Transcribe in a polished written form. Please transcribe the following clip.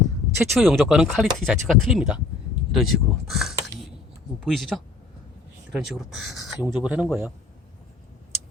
최초의 용접과는 퀄리티 자체가 틀립니다. 이런 식으로 다 보이시죠? 이런 식으로 다 용접을 해놓은 거예요.